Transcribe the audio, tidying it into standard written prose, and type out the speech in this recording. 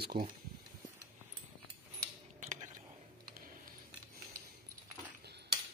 इसको।